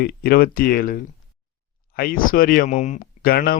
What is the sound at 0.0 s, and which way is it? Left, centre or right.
A man's voice, left.